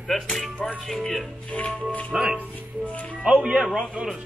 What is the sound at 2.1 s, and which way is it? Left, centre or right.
Speech, centre.